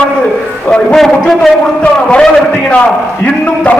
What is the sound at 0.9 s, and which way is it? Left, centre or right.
Speech, centre.